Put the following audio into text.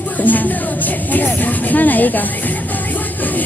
15 Hana ika.